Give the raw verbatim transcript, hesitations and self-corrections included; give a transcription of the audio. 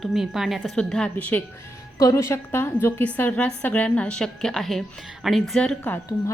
तुम्ही पाण्याचा सुद्धा अभिषेक करू शकता, जो की सर्रास सगळ्यांना शक्य आहे. आणि जर का तुम्हाला